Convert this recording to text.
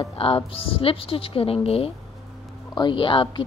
आप slip stitch करेंगे और ये आपकी।